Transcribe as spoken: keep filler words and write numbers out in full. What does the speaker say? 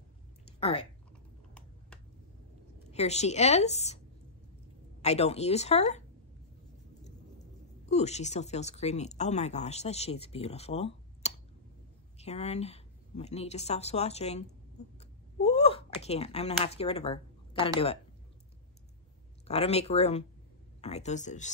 All right. Here she is. I don't use her. Ooh, she still feels creamy. Oh my gosh, that shade's beautiful. Karen, I might need to stop swatching. Ooh, I can't. I'm gonna have to get rid of her. Gotta do it. Gotta make room. All right, those are